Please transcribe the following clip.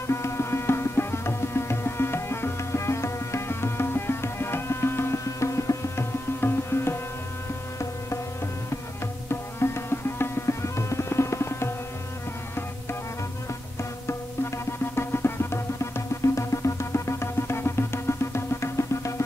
(no speech)